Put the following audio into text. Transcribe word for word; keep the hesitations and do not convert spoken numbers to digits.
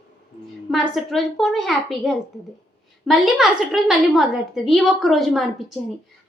మరుసటి రోజు పోను హ్యాపీగా వెళ్తుంది. మళ్ళీ మరుసటి రోజు మళ్ళీ మొదలెడుతుంది, ఈ ఒక్క రోజు మానిపించాని.